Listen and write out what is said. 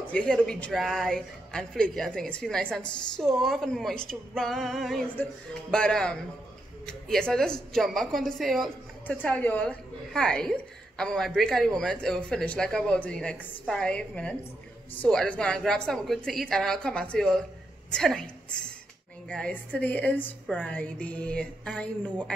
Your hair will be dry and flaky and things. It feel nice and soft and moisturized. But yes, I just jump back on to tell y'all hi. I'm on my break at the moment. It will finish like about in the next 5 minutes. So I just gonna grab something quick to eat and I'll come back to y'all tonight. Guys, today is Friday. I know.